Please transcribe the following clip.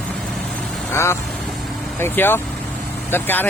เอา ทางเขียว จัดการ